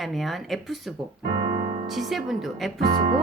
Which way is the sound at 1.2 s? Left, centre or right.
Right.